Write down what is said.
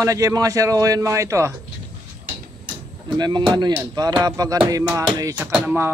Na dyan mga sir, oh, yan mga ito ah. May mga ano yan para pag ano yung mga ano, saka na.